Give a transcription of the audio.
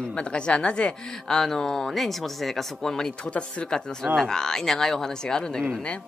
まあ、だからじゃあなぜ、西本先生がそこに到達するかっていうのは、それは長い長いお話があるんだけどね。